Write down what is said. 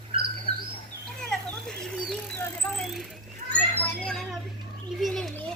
นี่แหละครับก็คือ EP ที่เราจะต้องเป็นเด็กแว้นกันนะครับ EP 1นี้